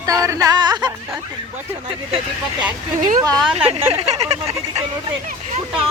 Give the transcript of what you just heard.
ವಾತಾವರಣ. ತುಂಬಾ ಚೆನ್ನಾಗಿದೆ ದೀಪ. Thank you Deepa, London ಕರ್ಕೊಂಡ್ ಬಂದಿದ್ದಕ್ಕೆ. ನೋಡ್ರಿ. ಪುಟ್ಟ.